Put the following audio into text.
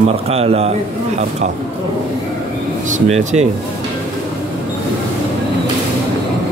مرقه لا حرقه، سمعتي؟